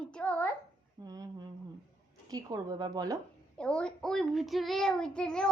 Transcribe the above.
হুম হুম হুম কি করবো এবার বলো? ওই ভিতরে।